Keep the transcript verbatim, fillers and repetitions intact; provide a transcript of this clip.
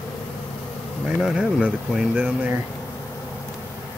May not have another queen down there.